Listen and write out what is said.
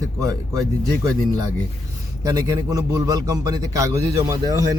কয়দিন, যে কয়দিন লাগে, কারণ এখানে কোনো বুলবাল কোম্পানিতে কাগজই জমা দেওয়া হয় না।